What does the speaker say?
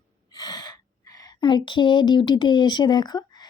আর খেয়ে ডিউটিতে এসে দেখো।